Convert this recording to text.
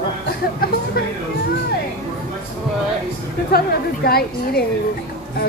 Oh my god. What? They're talking about this guy eating a